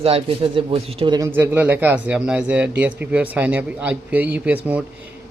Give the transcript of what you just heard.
IPS এর যে বৈশিষ্ট্যগুলো এখানে যেগুলো লেখা আছে আপনার, যে DSP pure sine UPS mode।